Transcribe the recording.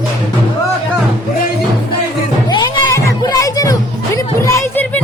ఏం కాదు, ఏం కాదు, బుర్ర ఇచ్చారు. వీళ్ళు బుర్ర ఇచ్చారు.